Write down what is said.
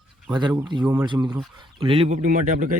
વધારે ઉડતી જોવા મળશે મિત્રો. તો લીલી પોપટી માટે આપણે કઈ